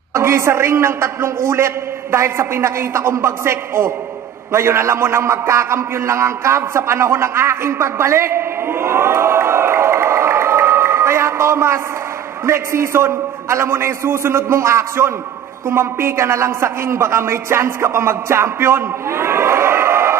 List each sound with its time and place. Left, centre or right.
0.1 s a man's voice: right